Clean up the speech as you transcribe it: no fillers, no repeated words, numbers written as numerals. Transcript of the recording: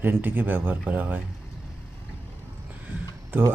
ক্রেনটিকে ব্যবহার করা হয়। তো।